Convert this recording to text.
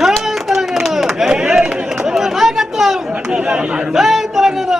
జై తెలంగాణ. నాయకత్వం. జై తెలంగాణ.